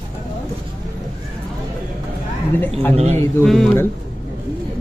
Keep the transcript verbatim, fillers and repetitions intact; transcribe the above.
இதுல அதுலேயே இது ஒரு மாடல்.